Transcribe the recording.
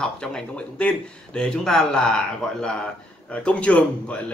Học trong ngành công nghệ thông tin để chúng ta là gọi là công trường gọi là.